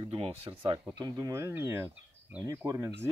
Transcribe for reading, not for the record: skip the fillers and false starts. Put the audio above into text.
Думал в сердцах. Потом думаю, нет, они кормят.